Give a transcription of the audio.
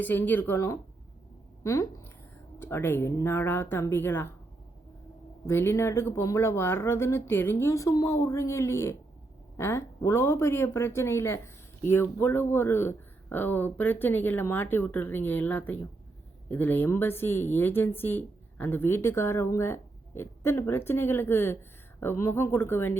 செஞ்சுருக்கணும். ம், அட என்னடா தம்பிகளா, வெளிநாட்டுக்கு பொம்பளை வர்றதுன்னு தெரிஞ்சும் சும்மா விட்றீங்க இல்லையே. இவ்வளோ பெரிய பிரச்சனையில் எவ்வளோ ஒரு பிரச்சனைகளில் மாட்டி விட்டுடுறீங்க எல்லாத்தையும். இதில் எம்பசி, ஏஜென்சி, அந்த வீட்டுக்காரவங்க எத்தனை பிரச்சனைகளுக்கு முகம் கொடுக்க வேண்டிய.